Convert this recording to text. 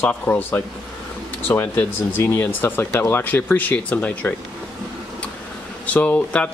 Soft corals like zoanthids and xenia and stuff like that will actually appreciate some nitrate. So that